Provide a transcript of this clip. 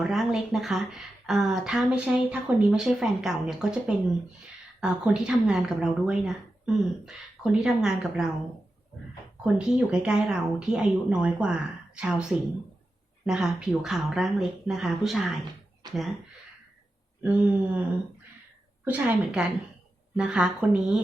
ร่างเล็กนะคะ ถ้าคนนี้ไม่ใช่แฟนเก่าเนี่ยก็จะเป็น คนที่ทำงานกับเราด้วยนะ คนที่ทำงานกับเรา คนที่อยู่ใกล้ๆเราที่อายุน้อยกว่าชาวสิงห์ นะคะ ผิวขาวร่างเล็กนะคะ ผู้ชายนะ ผู้ชายเหมือนกัน นะคะ คนนี้